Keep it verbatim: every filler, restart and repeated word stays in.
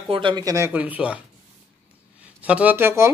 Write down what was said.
কৰোঁতে আমি কেনেকৈ কৰিম চোৱা ছাত্ৰ ছাত্ৰীসকল।